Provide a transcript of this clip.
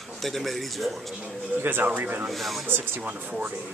I think they made it easy for us. You guys out-rebounded them like 61-40.